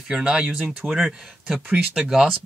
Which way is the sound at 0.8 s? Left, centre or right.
Right.